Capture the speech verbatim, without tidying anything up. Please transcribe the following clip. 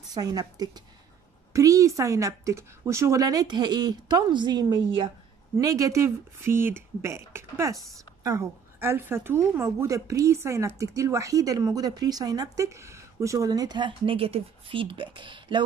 Synaptic، presynaptic، وشغلانتها إيه؟ تنظيميه، negative feedback. بس اهو الفا اتنين موجودة presynaptic، دي الوحيدة اللي موجودة presynaptic وشغلانتها negative feedback. لو.